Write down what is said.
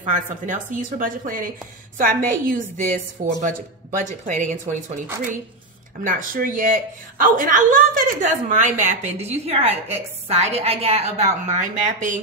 Find something else to use for budget planning. So I may use this for budget planning in 2023. I'm not sure yet. Oh, and I love that it does mind mapping. Did you hear how excited I got about mind mapping?